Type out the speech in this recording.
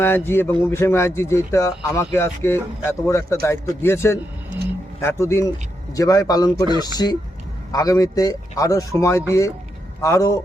মায়াজি এবং অভিষেক ব্যানার্জি যেটা আমাকে আজকে এত বড় একটা দায়িত্ব দিয়েছেন, এতদিন যেভাবে পালন করে এসেছি, আগামীতে আরও সময় দিয়ে আরও।